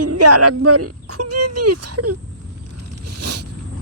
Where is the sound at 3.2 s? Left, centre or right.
Right.